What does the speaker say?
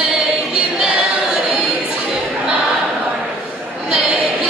Making melodies in my heart, making.